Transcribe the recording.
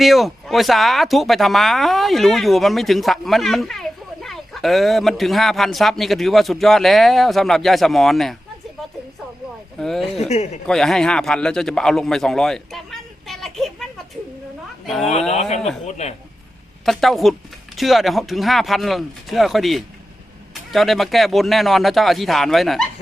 วิวโอ้ยสาธุไปทำไมรู้อยู่มันไม่ถึงมัน ให้พูดให้เขา เออ มันถึง5,000 sub นี่ก็ถือว่าสุดยอดแล้วสำหรับยายสมอนเนี่ย มันสิบ่ถึง200 เออ ก็อย่าให้5,000แล้วเจ้าจะเอาลงไป200 แต่มันแต่ละคลิปมันมาถึงแล้วเนาะ โอ้ดอกกันมาขุดน่ะ ถ้าเจ้าขุดเชื่อเดี๋ยวถึง5,000เชื่อค่อยดี เจ้าได้มาแก้บนแน่นอนถ้าเจ้าอธิษฐานไว้น่ะ